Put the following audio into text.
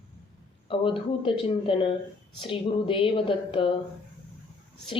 अवधूत चिंतन श्री गुरुदेव दत्त. श्री.